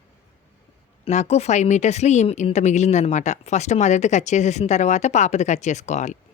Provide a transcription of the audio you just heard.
నాకు 5 మీటర్స్లో ఇంత మిగిలిందనమాట. First మదర్ది cut చేసేసిన తర్వాత పాపది కట్ చేసుకోవాలి.